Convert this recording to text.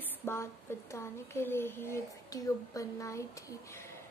इस बात बताने के लिए ही ये वीडियो बनाई थी।